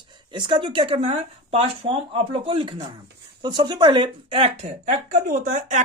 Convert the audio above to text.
इसका जो क्या करना है, पास्ट फॉर्म आप लोग को लिखना है। तो सबसे पहले एक्ट है, एक्ट का जो होता है।